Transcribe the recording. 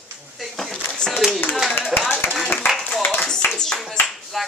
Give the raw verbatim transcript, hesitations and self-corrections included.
Thank you. So, you know, I've known Mokgwa since she was like.